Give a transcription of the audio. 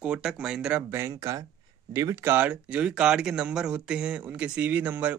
Kotak Mahindra bank का debit card, जो भी कार्ड के नंबर होते हैं उनके सीवी नंबर।